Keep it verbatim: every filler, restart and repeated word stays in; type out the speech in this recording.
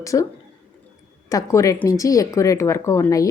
తక్కువ రేట్ నుంచి ఎక్కువ రేటు వరకు ఉన్నాయి.